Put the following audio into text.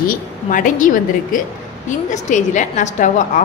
மடங்கி வந்திருக்கு. இந்த ஸ்டேஜில் நான் ஸ்டவ்வை ஆஃப்.